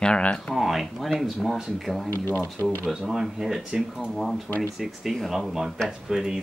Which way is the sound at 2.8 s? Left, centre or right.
Centre.